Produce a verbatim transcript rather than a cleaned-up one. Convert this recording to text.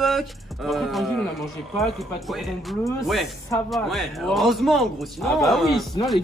Après, tranquille, on a mangé pâtes et pâtes cordon bleu, Ouais. ça va. Ouais, heureusement, gros, sinon. Ah bah oui, sinon les